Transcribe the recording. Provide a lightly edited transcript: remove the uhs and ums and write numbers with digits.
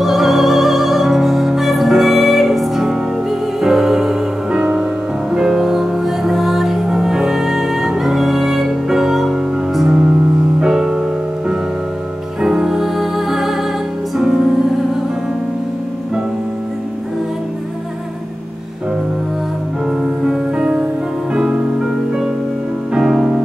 As ladies can be. Home without him ain't no to me. Can't help loving that man of mine.